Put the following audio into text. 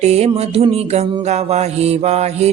जटेमधुनी Ganga वाहे वाहे.